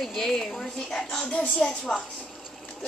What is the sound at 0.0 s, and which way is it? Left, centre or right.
A woman's voice, centre.